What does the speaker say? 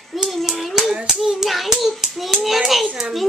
Buy some.